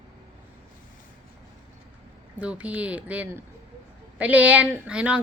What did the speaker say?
ดูพี่เล่น ไปเรียนให้น้อง